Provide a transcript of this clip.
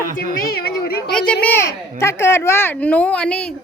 จิมมี่มันอยู่ที่คน พี่จิมมี่ถ้าเกิดว่าหนูอันนี้